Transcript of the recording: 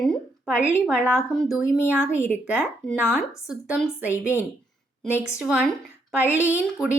பள்ளி வளாகம் தூய்மையாக இருக்க நான் சுத்தம் செய்வேன். நெக்ஸ்ட் ஒன், பள்ளியின்.